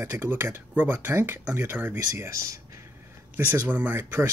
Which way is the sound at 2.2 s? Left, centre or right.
Right.